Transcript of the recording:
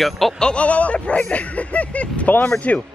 Go. Oh, oh, oh, oh, oh. They're pregnant. Fall number 2.